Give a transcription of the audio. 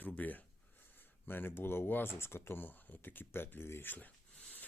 Труби. У мене була УАЗовська, тому отакі петлі вийшли.